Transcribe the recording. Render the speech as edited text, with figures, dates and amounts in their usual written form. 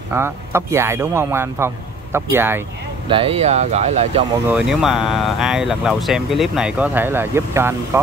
Đó, tóc dài đúng không anh Phong? Tóc dài để gửi lại cho mọi người, nếu mà ai lần đầu xem cái clip này có thể là giúp cho anh có.